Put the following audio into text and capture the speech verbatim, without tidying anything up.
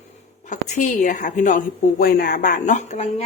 ผักชีนะคะพี่น้องที่ปลูกไว้หน้าบ้านเนาะกำลังง